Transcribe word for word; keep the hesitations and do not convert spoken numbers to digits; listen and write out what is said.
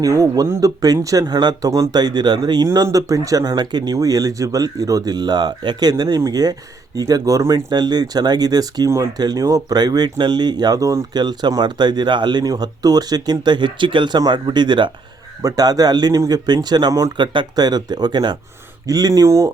ನೀವು ಒಂದು ಪೆನ್ಷನ್ ಹಣ ತೊಗೊತಾ ಇದ್ದೀರಾ ಅಂದರೆ ಇನ್ನೊಂದು ಪೆನ್ಷನ್ ಹಣಕ್ಕೆ ನೀವು ಎಲಿಜಿಬಲ್ ಇರೋದಿಲ್ಲ. ಯಾಕೆ ಅಂದರೆ ನಿಮಗೆ ಈಗ ಗೌರ್ಮೆಂಟ್ನಲ್ಲಿ ಚೆನ್ನಾಗಿದೆ ಸ್ಕೀಮು ಅಂಥೇಳಿ ನೀವು ಪ್ರೈವೇಟ್ನಲ್ಲಿ ಯಾವುದೋ ಒಂದು ಕೆಲಸ ಮಾಡ್ತಾಯಿದ್ದೀರಾ, ಅಲ್ಲಿ ನೀವು ಹತ್ತು ವರ್ಷಕ್ಕಿಂತ ಹೆಚ್ಚು ಕೆಲಸ ಮಾಡಿಬಿಟ್ಟಿದ್ದೀರಾ, ಬಟ್ ಆದರೆ ಅಲ್ಲಿ ನಿಮಗೆ ಪೆನ್ಷನ್ ಅಮೌಂಟ್ ಕಟ್ಟಾಗ್ತಾ ಇರುತ್ತೆ, ಓಕೆನಾ? ಇಲ್ಲಿ ನೀವು.